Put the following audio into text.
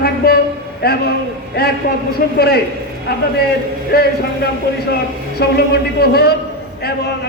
থাকবো এবং একমত পোষণ করে আপনাদের এই সংগ্রাম পরিষদ সফলমণ্ডিত হোক এবং।